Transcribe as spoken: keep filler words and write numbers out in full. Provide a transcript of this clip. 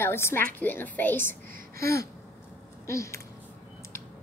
I would smack you in the face. Huh. Mm.